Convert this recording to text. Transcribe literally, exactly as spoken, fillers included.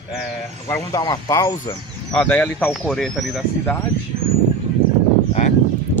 É, agora vamos dar uma pausa. Ó, daí ali tá o coreto ali da cidade, né?